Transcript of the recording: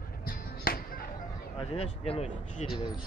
از اینش یه نوع چی جدی؟